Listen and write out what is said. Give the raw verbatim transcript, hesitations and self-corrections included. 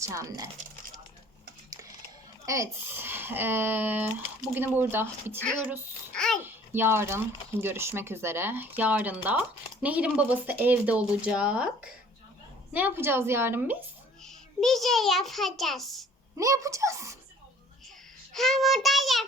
Muhteşemle. Evet. Ee, bugünü burada bitiriyoruz. Yarın görüşmek üzere. Yarın da Nehir'in babası evde olacak. Ne yapacağız yarın biz? Bize yapacağız. Ne yapacağız? Hamurda.